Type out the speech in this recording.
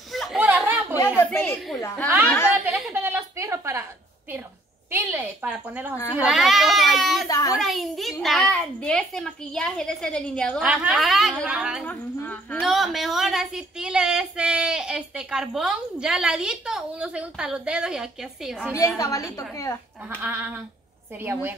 Pura Rambo. De película. Ah, pero tenés que tener los tirros para... Tile, para ponerlos así. Ah, pura indita. Ah, de ese maquillaje, de ese delineador. Ajá. No, mejor así tile de ese carbón, ya ladito, uno se unta los dedos y aquí así. Bien cabalito queda. Ajá, ajá. Sería bueno.